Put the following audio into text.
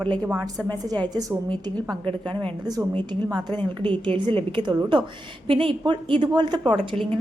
നമ്പറിലേക്ക് WhatsApp message അയച്ച് zoom മീറ്റിംഗിൽ പങ്കെടുക്കുകയാണ് വേണ്ടത്. സൂം മീറ്റിംഗിൽ മാത്രമേ നിങ്ങൾക്ക് ഡീറ്റെയിൽസ് ലഭിക്കത്തുള്ളൂ കേട്ടോ. പിന്നെ ഇപ്പോൾ ഇതുപോലത്തെ പ്രോഡക്റ്റുകൾ ഇങ്ങനെ.